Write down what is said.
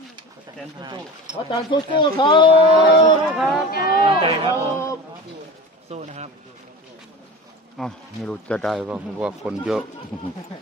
ป้าแตนสู้ๆครับ ครับใจครับผม สู้นะครับ อ๋อไม่รู้จะได้ว่าคนเยอะ